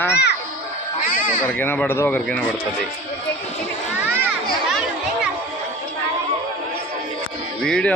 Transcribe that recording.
ఒకరికి వినబడదు, ఒకరికి వినబడుతుంది. వీడియో.